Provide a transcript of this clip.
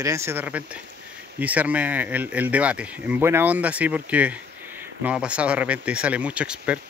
De repente y se arme el debate en buena onda, sí, porque nos ha pasado de repente y sale mucho experto.